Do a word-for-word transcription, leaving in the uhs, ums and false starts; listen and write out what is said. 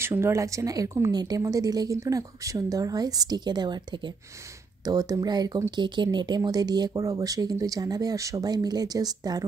সুন্দর লাগছে না? এরকম নেটের মধ্যে দিলে কিন্তু না খুব সুন্দর হয় স্টিকে দেওয়ার থেকে। তো তোমরা এরকম কে কে নেটের মধ্যে দিয়ে করো অবশ্যই কিন্তু জানাবে। আর সবাই মিলে জাস্ট দারুণ।